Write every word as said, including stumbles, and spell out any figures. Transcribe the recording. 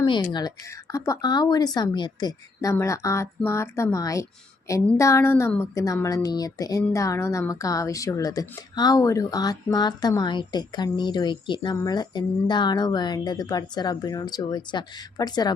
സമയങ്ങൾ. അപ്പോൾ ആ ഒരു സമയത്ത് നമ്മൾ ആത്മാർത്ഥമായി എന്താണോ നമുക്ക് നമ്മളെ നിയ്യത്ത്, എന്താണോ നമുക്ക് ആവശ്യമുള്ളത്, ആ ഒരു ആത്മാർത്ഥമായിട്ട് കണ്ണീരൊഴുക്കി നമ്മൾ എന്താണോ വേണ്ടത് പടച്ച റബ്ബിനോട് ചോദിച്ചാൽ പടച്ച റബ്ബ്.